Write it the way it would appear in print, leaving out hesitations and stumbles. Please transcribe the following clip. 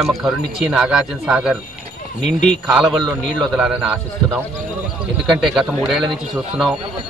కరుణించి నాగార్జున సాగర్ నిండి కాలవల్లో నీళ్లు వదలాలని ఆశిస్తున్నాం. ఎందుకంటే గత 3 ఏళ్ల నుంచి చూస్తున్నాం.